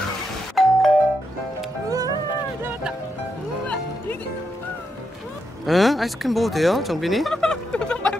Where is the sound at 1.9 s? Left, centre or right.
Right.